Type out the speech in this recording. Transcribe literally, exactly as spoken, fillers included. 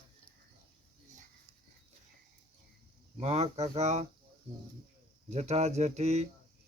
মা, কাকা, জেঠা, জেঠি।